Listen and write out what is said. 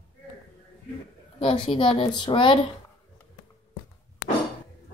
You guys see that it's red.